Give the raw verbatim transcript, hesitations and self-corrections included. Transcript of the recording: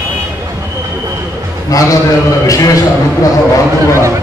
ನಾಗದೇವರ ವಿಶೇಷ ಅನುಗ್ರಹವಾಗುವ.